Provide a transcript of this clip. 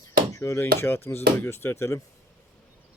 Şöyle inşaatımızı da göstertelim.